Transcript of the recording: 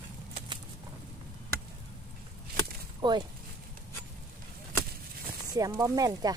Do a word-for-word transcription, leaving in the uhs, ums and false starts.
โอ้ย เสียมบ่แม่นจ้ะ